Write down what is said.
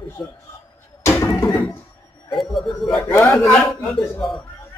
Pra casa, né?